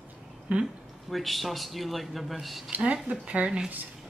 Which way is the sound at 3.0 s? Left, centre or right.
Right.